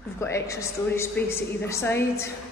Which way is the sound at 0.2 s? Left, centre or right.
Centre.